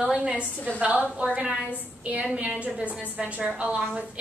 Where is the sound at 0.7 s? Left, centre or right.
Right.